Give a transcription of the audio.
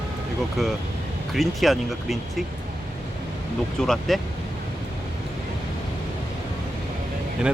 이거 그 green tea 아닌가? Green tea? 녹조 라떼? 얘네.